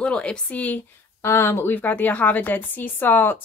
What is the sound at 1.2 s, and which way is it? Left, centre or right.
Speech, left.